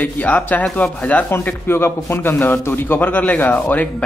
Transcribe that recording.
कि आप चाहे तो आप 1000 कॉन्टेक्ट भी होगा आपको फोन के अंदर तो रिकवर कर लेगा और एक।